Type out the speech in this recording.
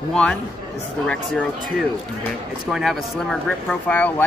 1. This is the Rex 02. Okay. It's going to have a slimmer grip profile,